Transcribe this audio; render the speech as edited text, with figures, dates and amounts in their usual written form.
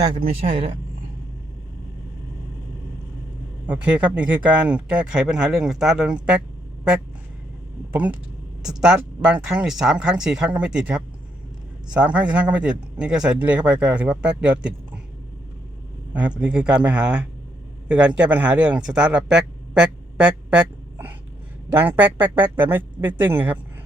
ากจะไม่ใช่แล้ว โอเคครับนี่คือการแก้ไขปัญหาเรื่องสตาร์ทแล้วแป๊กแป๊ก ผมสตาร์ทบางครั้งนี่สามครั้งสี่ครั้งก็ไม่ติดครับ สามครั้งสี่ครั้งก็ไม่ติด นี่ก็ใส่รีเลย์เข้าไปก็ถือว่าแป๊กเดียวติด นะครับนี่คือการแก้ปัญหาเรื่องสตาร์ทแล้วแป๊กแป๊กแป๊กแป๊ก ดังแป๊กแป๊กแป๊กแต่ไม่ตึงครับ